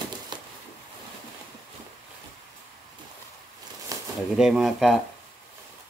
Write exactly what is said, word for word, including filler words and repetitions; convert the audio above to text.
Lagi mga ka.